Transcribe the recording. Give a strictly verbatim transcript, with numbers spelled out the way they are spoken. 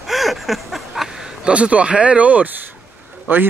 Dat is het wat her, hoor. Wat je